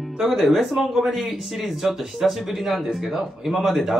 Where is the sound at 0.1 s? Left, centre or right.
Centre.